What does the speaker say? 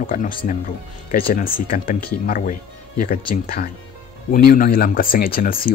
Kat no snem ru ka HNLC kan pen khi marwe ya ka jing than. Uniu nang ilam ka seng HNLC.